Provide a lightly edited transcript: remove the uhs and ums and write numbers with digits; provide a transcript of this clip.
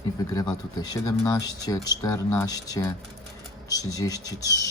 I wygrywa tutaj 17, 14, 33.